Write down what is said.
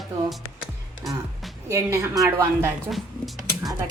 ಎಣ್ಣೆ ಮಾಡುವ ಅಂದಾಜು. ಅದಕ್ಕೆ.